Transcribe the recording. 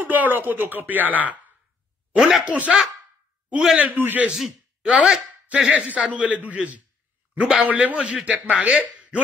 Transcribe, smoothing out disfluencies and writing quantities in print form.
Dòlò kote w kanpe a la. On nèg konsa, ou rele l dou Jezi. Se pa vre? Se Jezi sa nou rele dou Jezi. Nou bay yon levanjil tèt mare, yon.